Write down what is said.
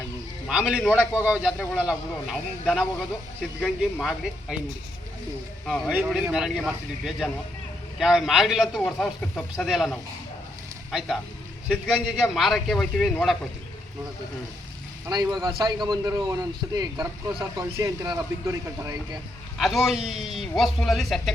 ಮಾಮೂಲಿ ನೋಡಕ್ಕೆ ಹೋಗೋ ಜಾತ್ರೆಗಳೆಲ್ಲ ಬಿಡು. ನಮ್ಮ ದನ ಹೋಗೋದು ಸಿದ್ಧಗಂಗೆ, ಮಾಗಡಿ, ಐನುಡಿ. ಹಾಂ, ಐನುಡಿಲಿ ಮೆರವಣಿಗೆ ಮಾಡ್ತಿದ್ವಿ ಬೇಜಾನು. ಮಾಗಡಿಲಂತೂ ವರ್ಷ ವರ್ಷಕ್ಕೆ ತಪ್ಸೋದೇ ಇಲ್ಲ ನಾವು, ಆಯಿತಾ? ಸಿದ್ಧಗಂಗೆಗೆ ಮಾರಕ್ಕೆ ಹೋಗ್ತೀವಿ, ನೋಡಕ್ಕೆ ಹೋಗ್ತೀವಿ. ನೋಡಕ್ಕೆ. ಅಣ್ಣ, ಇವಾಗ ಅಸಹಾಯಕ ಬಂದರು ಒಂದೊಂದು ಸತಿ ಗರ್ಭಕೋಶ ತುಳಸಿ ಅಂತೀರಲ್ಲ, ಬಿಗ್ದೋರಿ ಕಟ್ತಾರೆ ಹೆಂಗೆ? ಅದು ಈ ವಸ್ತುಲಲ್ಲಿ ಸತ್ಯ.